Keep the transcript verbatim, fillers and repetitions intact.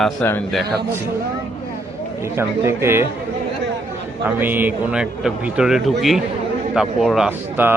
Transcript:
আছে, আমি দেখাচ্ছি। এখান থেকে আমি কোনো একটা ভিতরে ঢুকি, তারপর রাস্তা।